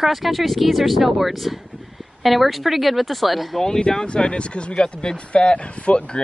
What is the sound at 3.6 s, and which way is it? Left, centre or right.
Speech, left.